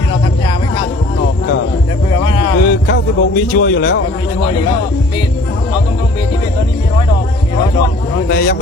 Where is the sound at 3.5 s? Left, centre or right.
Left.